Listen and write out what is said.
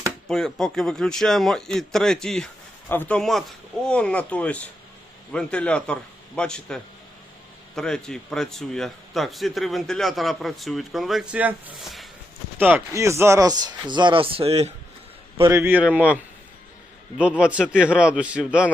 Поки виключаємо. І третій автомат. Он на той вентилятор. Бачите? Третій працює. Так, всі три вентилятора працюють. Конвекція. Так, і зараз перевіримо до 20 градусів. Да,